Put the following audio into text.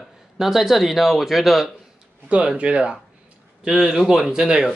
那在这里呢，我个人觉得啦，就是如果你真的有。